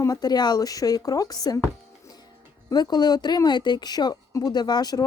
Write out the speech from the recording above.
Матеріалу, що і крокси. Ви коли отримаєте, якщо буде ваш